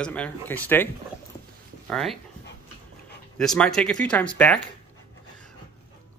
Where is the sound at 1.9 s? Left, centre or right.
Centre.